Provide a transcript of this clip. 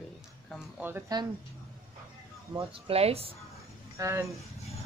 We come all the time, Mott's place, and.